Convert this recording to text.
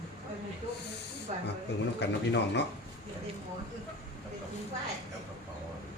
อ่ะเบิ่งมานำกันเนาะพี่น้องเนาะ แล้วกระเป๋า